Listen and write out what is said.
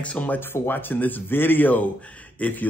Thanks so much for watching this video. If you